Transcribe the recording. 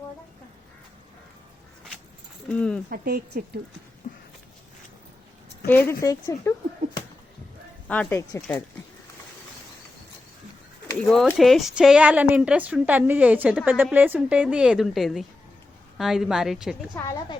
ఆ టేక్ చెట్టు. ఏది టేక్ చెట్టు? ఆ టేక్ చెట్టు అది. ఇగో చేయాలని ఇంట్రెస్ట్ ఉంటే అన్నీ చేయొచ్చు. ఎంత పెద్ద ప్లేస్ ఉంటేంది, ఏది ఉంటేంది. ఇది మారేడు చెట్టు. చాలా.